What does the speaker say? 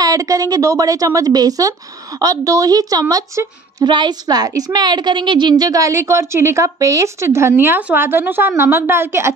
Add करेंगे 2 बड़े चम्मच बेसन और 2 ही चम्मच राइस फ्लावर। इसमें ऐड करेंगे जिंजर गार्लिक और चिली का पेस्ट, धनिया, स्वाद अनुसार नमक डाल के।